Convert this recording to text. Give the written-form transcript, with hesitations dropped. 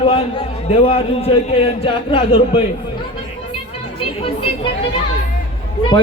देवा अर्जुन शेळके यांचे 11,000 रुपये.